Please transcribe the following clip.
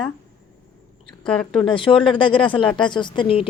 Correct ఉండదు. Shoulder దగ్గర అసలు అటాచ్ వస్తే నీట్.